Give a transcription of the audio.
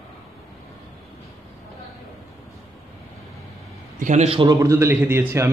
এখানে 16 পর্যন্ত লিখে দিয়েছি আমি।